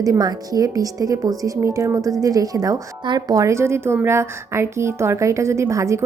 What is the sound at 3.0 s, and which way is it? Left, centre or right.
Speech, right.